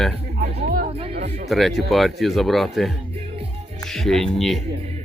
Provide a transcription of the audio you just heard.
Третю партію забрати чи ні.